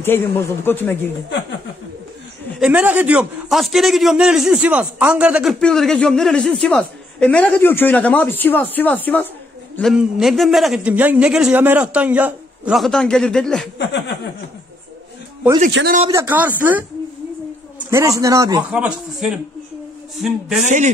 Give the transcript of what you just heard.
Keyfim bozuldu, götüme girdi. Merak ediyorum. Askere gidiyorum, nerelisin? Sivas. Ankara'da 41 yıldır geziyorum, nerelisin? Sivas. Merak ediyor köyün adamı abi. Sivas, Sivas, Sivas. Lan nereden merak ettim? Ya ne gelirse ya meraktan ya rakıdan gelir dediler. O yüzden Kenan abi de Karslı. Neresinden abi? Akraba çıktı Selim. Sizin dede Selim.